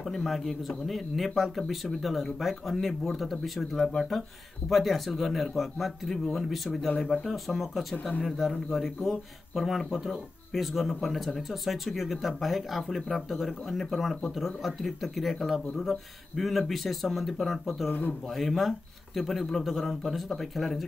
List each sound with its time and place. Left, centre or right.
0.1 s speech: centre
17.8 s speech: left
18.3 s speech: centre